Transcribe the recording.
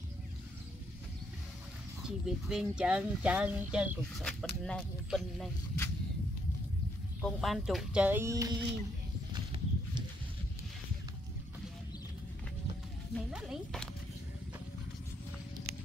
ជីវិតវិញចឹងចឹងចឹងគុកសប៉ុណ្ណេះប៉ុណ្ណេះគង់បានជោគជ័យនេះណាលី។